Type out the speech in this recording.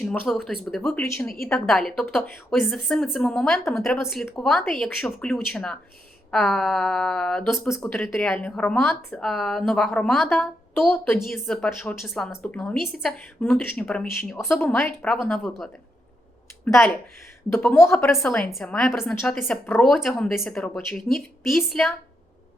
Можливо, хтось буде виключений і так далі. Тобто, ось за всіми цими моментами треба слідкувати, якщо включена до списку територіальних громад нова громада, то тоді з першого числа наступного місяця внутрішньо переміщені особи мають право на виплати. Далі, допомога переселенцям має призначатися протягом 10 робочих днів після.